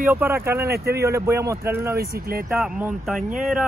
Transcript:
Video para acá, en este video les voy a mostrar una bicicleta montañera.